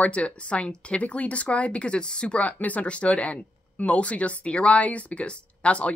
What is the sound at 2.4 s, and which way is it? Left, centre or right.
Speech, left.